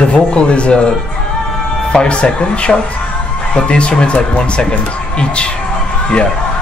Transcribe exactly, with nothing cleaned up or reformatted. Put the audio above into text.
The vocal is a five second shot, but the instrument's like one second each. Yeah.